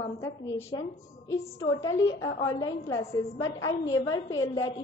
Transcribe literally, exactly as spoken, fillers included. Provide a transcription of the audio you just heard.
Mamta Creation. It's totally uh, online classes, but I never felt that.